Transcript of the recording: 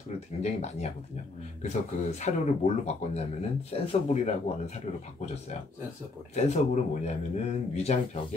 굉장히 많이 하거든요. 그래서 그 사료를 뭘로 바꿨냐면은 센서블이라고 하는 사료로 바꿔줬어요. 센서블. 센서블은 뭐냐면은 위장벽에